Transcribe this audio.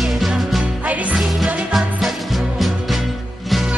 Airecito de pantalón.